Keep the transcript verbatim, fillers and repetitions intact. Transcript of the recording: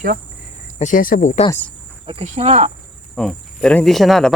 Siya? Kasi yan sa butas. Ay, kasi nga. Oh, pero hindi siya nalabas.